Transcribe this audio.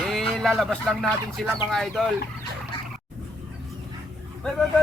Ilalabas lang natin sila, mga idol.